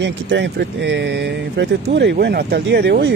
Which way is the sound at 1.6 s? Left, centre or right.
Right.